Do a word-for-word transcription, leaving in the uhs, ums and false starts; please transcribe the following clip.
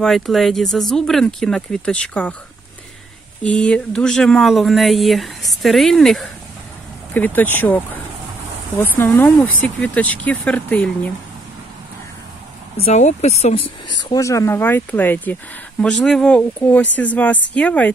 White Lady зазубринки на квіточках. І дуже мало в неї стерильних квіточок. В основному всі квіточки фертильні. За описом схожа на White Lady. Можливо, у когось із вас є White